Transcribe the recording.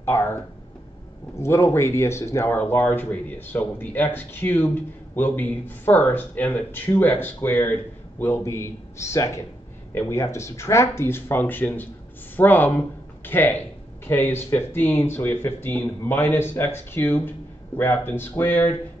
Our little radius is now our large radius. So the x cubed will be first and the 2x squared will be second. And we have to subtract these functions from k. K is 15, so we have 15 minus x cubed wrapped and squared.